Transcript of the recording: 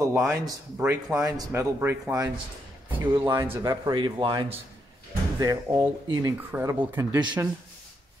The lines, brake lines, metal brake lines, fuel lines, evaporative lines, they're all in incredible condition.